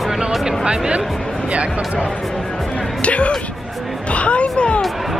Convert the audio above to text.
You want to look in Pieman? Yeah, closer. Dude, Pieman!